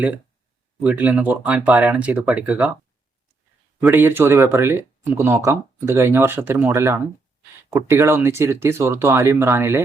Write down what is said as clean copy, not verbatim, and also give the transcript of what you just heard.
വീട്ടിൽ നിന്ന് ഖുർആൻ പാരായണം ചെയ്ത് പഠിക്കുക. ഇവിടെ ഈ ഒരു ചോദ്യ പേപ്പറിൽ നമുക്ക് നോക്കാം. ഇത് കഴിഞ്ഞ വർഷത്തെ ഒരു മോഡലാണ്. കുട്ടികളെ ഒന്നിച്ചിരുത്തി സൂറത്തു ആലി ഇമ്രാനിലെ